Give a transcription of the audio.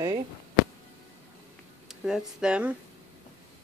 That's them.